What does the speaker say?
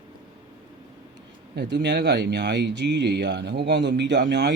အဲသူများတကာတွေအများကြီးကြီးတွေရတယ်ဟိုကောင်ဆိုမီတာအများကြီး။